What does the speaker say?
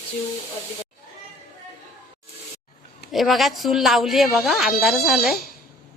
हे बघा, चूल लावली आहे बघा, अंधार झालाय.